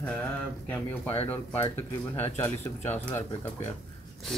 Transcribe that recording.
है cameo pied, और pied तकरीबन है 40 से 50 हज़ार रुपये का पेयर।